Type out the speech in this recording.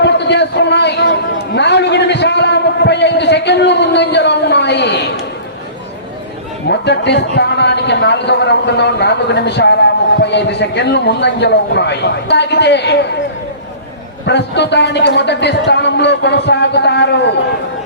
పూర్తి చేసుకున్నాయి. 4 నిమిషాల 35 సెకండ్లు ముందంజలో ఉన్నాయి. మొదటి స్థానానికి నాలుగవ రౌండ్లో 4 నిమిషాల 35 సెకండ్లు ముందంజలో ఉన్నాయి. సాగితే ప్రస్తుతానికి మొదటి స్థానంలో కొనసాగుతారు.